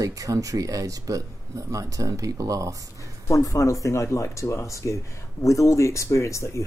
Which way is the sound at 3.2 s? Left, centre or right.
Left.